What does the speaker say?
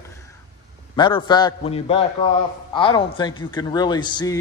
Matter of fact, when you back off, I don't think you can really see